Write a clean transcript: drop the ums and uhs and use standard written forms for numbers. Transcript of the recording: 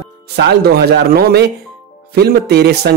साल 2009 में फिल्म तेरे संग।